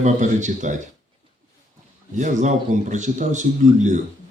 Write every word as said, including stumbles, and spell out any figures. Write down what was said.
Перечитати. Я залпом прочитав всю Біблію.